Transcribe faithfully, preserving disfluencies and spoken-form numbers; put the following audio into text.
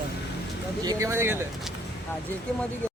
कधी जे के मध्ये गेलं. हा, जे के मध्ये.